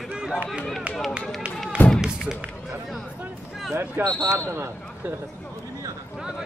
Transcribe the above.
Beczka farta ma.